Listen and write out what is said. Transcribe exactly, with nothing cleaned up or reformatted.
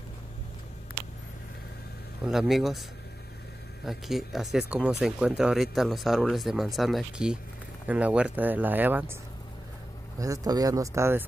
Hola amigos, aquí así es como se encuentran ahorita los árboles de manzana aquí en la huerta de la Evans. Pues todavía no está